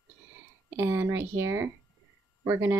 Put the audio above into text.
And right here, we're gonna